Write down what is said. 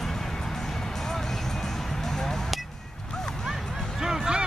2-2.